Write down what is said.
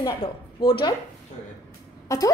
In that door? Wardrobe? Toilet. A toilet.